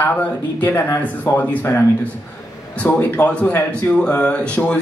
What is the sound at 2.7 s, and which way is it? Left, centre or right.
Speech, centre.